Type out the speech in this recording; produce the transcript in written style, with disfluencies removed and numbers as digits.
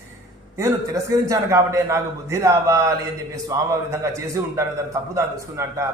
నేను తిరస్కరించాను కాబట్టి నాకు బుద్ధి రావాలి అని చెప్పి స్వామి విధంగా చేసి ఉంటాను, దాన్ని తప్పు దాన్ని తీసుకున్నట్ట.